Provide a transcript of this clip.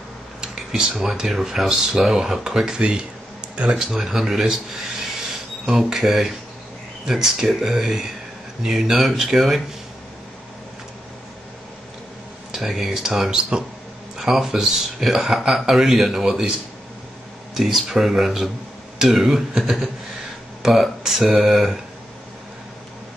Give you some idea of how slow or how quick the LX900 is. Okay, let's get a new note going. Taking its time, it's not half as... I really don't know what these programs do, but.